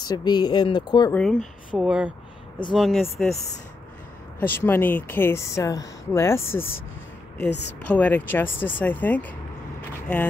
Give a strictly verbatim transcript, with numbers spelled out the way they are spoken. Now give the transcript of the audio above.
To be in the courtroom for as long as this hush money case uh, lasts is, is poetic justice, I think. And